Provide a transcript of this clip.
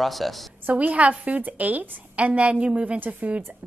Process. So we have Foods 8, and then you move into Foods